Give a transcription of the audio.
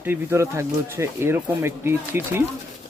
এটির ভিতরে থাকবে হচ্ছে এরকম একটি চিঠি।